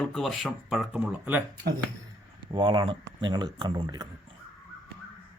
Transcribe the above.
വർഷം പഴക്കമുള്ള അല്ലേ അതെ. വാളാണ് നിങ്ങൾ കണ്ടുകൊണ്ടിരിക്കുന്നത്.